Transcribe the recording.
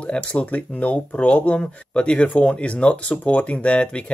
Absolutely no problem. But if your phone is not supporting that, we can